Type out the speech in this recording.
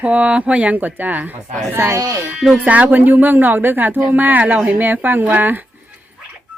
พ่อหยังก็จ้า ใช่ ลูกสาวเพิ่นอยู่เมืองนอกเด้อค่ะ โทรมาเล่าให้แม่ฟังว่า